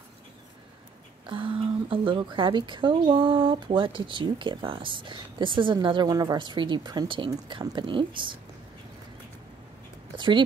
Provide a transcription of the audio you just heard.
A Little Crabby Co-op. What did you give us? This is another one of our 3D printing companies. 3D